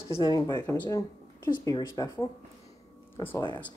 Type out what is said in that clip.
Because anybody that comes in, just be respectful. That's all I ask.